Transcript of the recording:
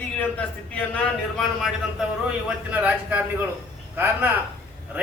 ಬೀದಿಗಿಳಿಯುವಂಥ ಸ್ಥಿತಿಯನ್ನ ನಿರ್ಮಾಣ ಮಾಡಿದಂಥವರು ಇವತ್ತಿನ ರಾಜಕಾರಣಿಗಳು. ಕಾರಣ.